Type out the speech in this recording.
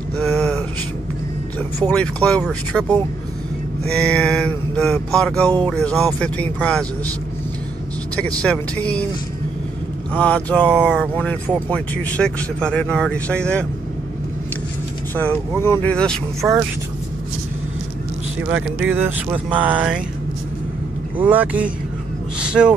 The four-leaf clover is triple, and the pot of gold is all 15 prizes. It's ticket 17. Odds are 1 in 4.26, if I didn't already say that. So we're going to do this one first. See if I can do this with my lucky silver.